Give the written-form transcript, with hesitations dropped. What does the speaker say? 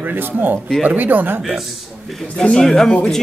Really small. But we don't have that. Can you would you?